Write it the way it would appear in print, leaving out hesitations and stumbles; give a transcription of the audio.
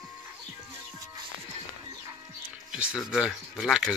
Just that the lacquer